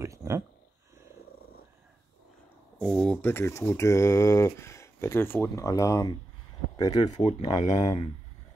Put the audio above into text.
Ne? Oh, Bettelpfote, Bettelpfoten-Alarm, Bettelpfoten-Alarm.